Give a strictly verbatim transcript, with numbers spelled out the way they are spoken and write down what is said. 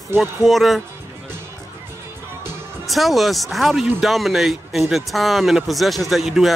Fourth quarter. Tell us, how do you dominate in the time and the possessions that you do have?